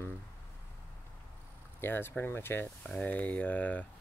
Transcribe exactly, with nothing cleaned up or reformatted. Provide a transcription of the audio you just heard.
Yeah, that's pretty much it. I, uh...